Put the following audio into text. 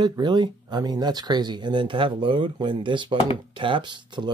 Really? I mean, that's crazy. And then to have a load when this button taps to load.